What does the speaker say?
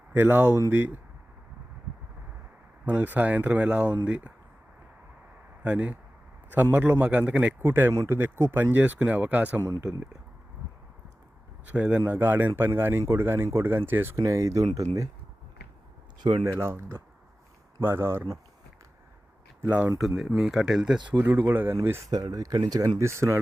ఎలా ఉంది, మనకు సాయంత్రం ఎలా ఉంది అని. సమ్మర్లో మాకు అందుకని ఎక్కువ టైం ఉంటుంది, ఎక్కువ పని చేసుకునే అవకాశం ఉంటుంది. సో ఏదన్నా గార్డెన్ పని కానీ ఇంకోటి కానీ ఇంకోటి కానీ చేసుకునే ఇది ఉంటుంది. చూడండి ఎలా ఉందో వాతావరణం, ఇలా ఉంటుంది. మీకు అటు వెళ్తే సూర్యుడు కూడా కనిపిస్తాడు, ఇక్కడి నుంచి కనిపిస్తున్నాడు.